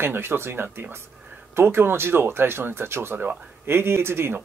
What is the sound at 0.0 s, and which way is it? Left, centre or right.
Speech, right.